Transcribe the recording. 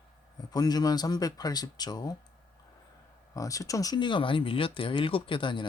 본주만 380조. 시총 순위가 많이 밀렸대요. 7계단이나.